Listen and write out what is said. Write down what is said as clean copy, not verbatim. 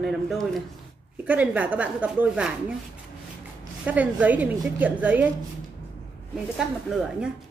Này làm đôi này. Khi cắt lên vải các bạn sẽ gặp đôi vải nhé. Cắt lên giấy thì mình tiết kiệm giấy ấy. Mình sẽ cắt một nửa nhé.